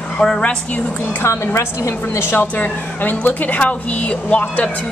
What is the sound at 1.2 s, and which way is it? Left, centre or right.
A woman's voice, left.